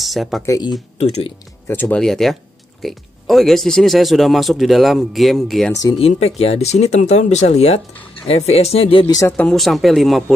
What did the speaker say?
Saya pakai itu cuy. Kita coba lihat ya. Oke. Oke guys, di sini saya sudah masuk di dalam game Genshin Impact ya. Di sini teman-teman bisa lihat FPS-nya dia bisa tembus sampai 50